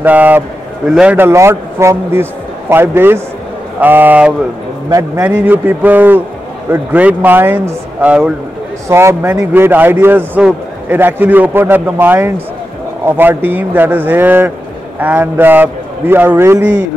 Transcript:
We learned a lot from these 5 days, met many new people with great minds, saw many great ideas. So it actually opened up the minds of our team that is here, and we are really